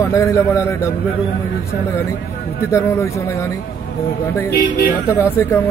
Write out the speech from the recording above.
అండగా నిలబడాలి. Double bedroom విషయంలో కానీ, వృత్తి ధర్మంలో విషయంలో కానీ, అంటే వార్త రాసే క్రమంలో.